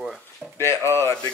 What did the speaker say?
That the